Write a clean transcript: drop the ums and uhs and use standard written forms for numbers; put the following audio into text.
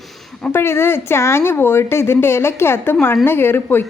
അപ്പോഴിത് ചാഞ്ഞു പോയിട്ട് ഇതിന്റെ ഇലയ്ക്കകത്ത് മണ്ണ് കയറിപ്പോയി.